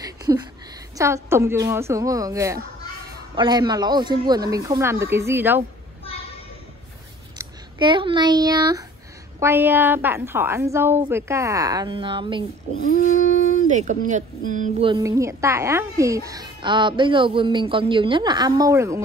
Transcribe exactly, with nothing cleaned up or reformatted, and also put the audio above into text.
Cho tổng chúng nó xuống rồi mọi người ạ. Bọn này mà nó ở trên vườn là mình không làm được cái gì đâu. Ok, hôm nay quay bạn thỏ ăn dâu với cả mình cũng để cập nhật vườn mình hiện tại á. Thì uh, bây giờ vườn mình còn nhiều nhất là amâu này mọi người.